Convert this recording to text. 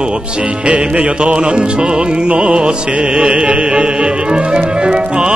없이 헤매어 도는 청노새.